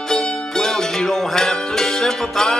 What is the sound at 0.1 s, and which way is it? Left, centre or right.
Music, centre.